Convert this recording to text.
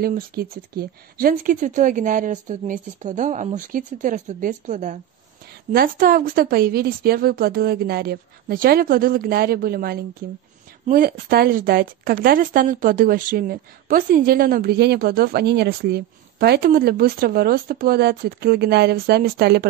Мужские цветки. Женские цветы лагенарии растут вместе с плодом, а мужские цветы растут без плода. 12 августа появились первые плоды лагенариев. Вначале плоды лагенария были маленькими. Мы стали ждать, когда же станут плоды большими. После недельного наблюдения плодов они не росли. Поэтому для быстрого роста плода цветки лагенариев сами стали.